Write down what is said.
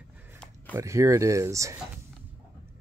But here it is.